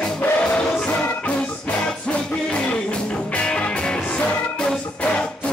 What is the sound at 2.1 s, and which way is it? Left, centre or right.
Music, left.